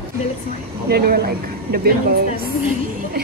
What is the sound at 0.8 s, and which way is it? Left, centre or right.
Speech, right.